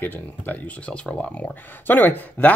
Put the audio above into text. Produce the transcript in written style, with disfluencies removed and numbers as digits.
And that usually sells for a lot more. So anyway, that